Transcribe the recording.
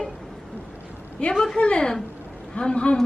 Ye bakalım. Ham ham.